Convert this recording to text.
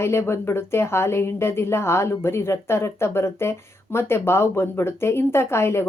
ಬಂದುಬಿಡುತ್ತೆ, ಹಾಲೇ ಹಿಂಡೋದಿಲ್ಲ, ಹಾಲು ಬರೀ ರಕ್ತ ರಕ್ತ ಬರುತ್ತೆ, ಮತ್ತು ಬಾವು ಬಂದುಬಿಡುತ್ತೆ. ಇಂಥ ಕಾಯಿಲೆಗಳು.